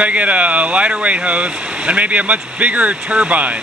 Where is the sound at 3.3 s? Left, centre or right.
Right.